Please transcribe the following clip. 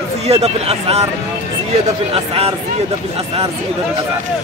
زيادة في الأسعار، زيادة في الأسعار، زيادة في الأسعار، زيادة في الأسعار.